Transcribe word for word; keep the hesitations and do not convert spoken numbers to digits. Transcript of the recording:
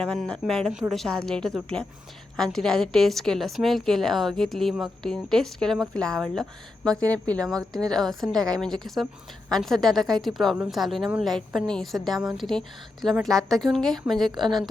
मॅडमांना मॅडम थोडंसं आज लेटच उठल्या आणि तिने आधी टेस्ट केलं, स्मेल केलं, घेतली, मग तिने टेस्ट केलं, मग तिला आवडलं, मग तिने पिलं. मग तिने संध्याकाळी म्हणजे कसं, आणि सध्या आता काही ती प्रॉब्लेम चालू आहे ना, म्हणून लाईट पण नाही आहे सध्या, म्हणून तिने तिला म्हटलं आत्ता घेऊन घे, म्हणजे नंतर.